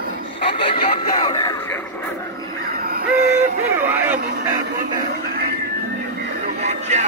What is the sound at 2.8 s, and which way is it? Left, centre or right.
Music, right.